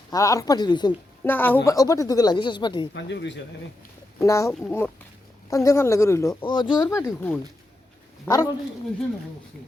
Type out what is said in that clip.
আর আরেক পার্টি রইছেন না, ও পার্টি তোকে লাগে শেষ পার্টি না, তানজিম খান লাগে রইল। ও জয়ের পার্টি কই আর?